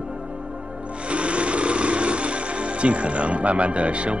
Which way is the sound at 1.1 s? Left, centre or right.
Right.